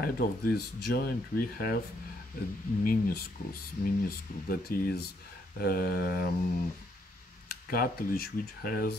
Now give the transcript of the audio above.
Of this joint we have a meniscus that is cartilage which has